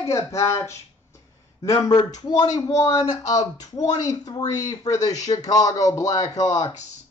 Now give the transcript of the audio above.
Mega patch number 21 of 23 for the Chicago Blackhawks.